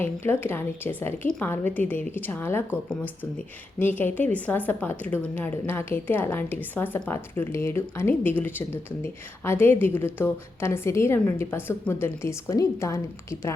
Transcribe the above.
ఇంట్లోకి రానిచ్చేసరికి పార్వతీదేవికి చాలా కోపం వస్తుంది. నీకైతే విశ్వాసపాత్రుడు ఉన్నాడు, నాకైతే అలాంటి విశ్వాసపాత్రుడు లేడు అని దిగులు చెందుతుంది. అదే దిగులుతో తన శరీరం నుండి పసుపు ముద్దను తీసుకొని దానికి.